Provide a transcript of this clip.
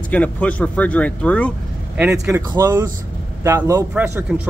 It's gonna push refrigerant through and it's gonna close that low pressure control.